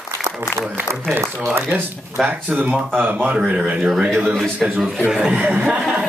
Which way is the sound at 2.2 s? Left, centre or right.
Right.